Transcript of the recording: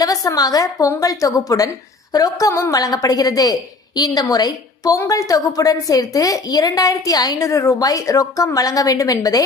இலவசமாக பொங்கல் தொகுப்புடன் ரொக்கமும் வழங்கப்படுகிறது. இந்த முறை பொங்கல் தொகுப்புடன் சேர்த்து 2500 ரூபாய் ரொக்கம் வழங்க வேண்டும் என்பதே.